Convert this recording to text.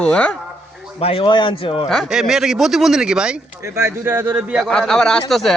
হ্যাঁ ভাই, ওই আনছে ওই। হ্যাঁ? এই মেয়েটা কি প্রতিবন্ধী নাকি ভাই? এ ভাই দুইটা ধরে বিয়া করা। আবার আসতেছে।